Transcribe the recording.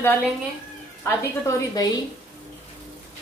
डालेंगे आधी कटोरी दही।